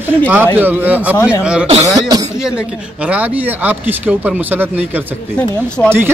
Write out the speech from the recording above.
आप अपनी राय होती है, लेकिन राय भी आप किसी के ऊपर मुसलत नहीं कर सकते। ठीक है।